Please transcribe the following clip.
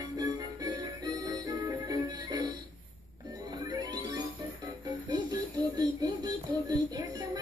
Busy, busy, busy, busy. There's so much.